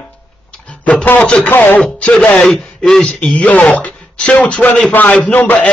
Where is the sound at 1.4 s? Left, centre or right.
Left.